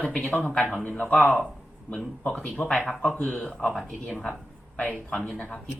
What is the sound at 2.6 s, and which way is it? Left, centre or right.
A man's voice, centre.